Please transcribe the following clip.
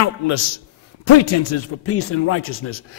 Countless pretenses for peace and righteousness.